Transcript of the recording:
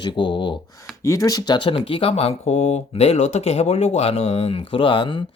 이 주식 자체는 끼가 많고 내일 어떻게 해보려고 하는 그러한.